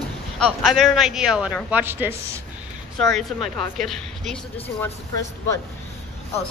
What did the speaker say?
Oh, I have an idea, Eleanor. Watch this. Sorry, it's in my pocket. Disa just wants to press the button. Oh,